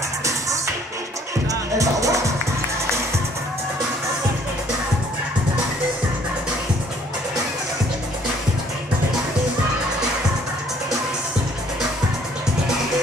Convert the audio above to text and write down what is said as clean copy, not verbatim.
Ê, xấu quá.